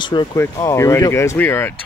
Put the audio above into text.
Real quick. Here we go, guys. We are at